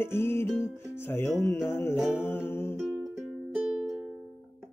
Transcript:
いる。さよなら。